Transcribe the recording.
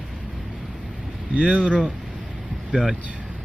Євро 5.